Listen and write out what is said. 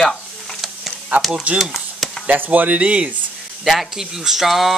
Apple juice. That's what it is. That keep you strong.